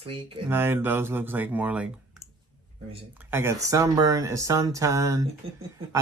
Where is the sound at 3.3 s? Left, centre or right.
Centre.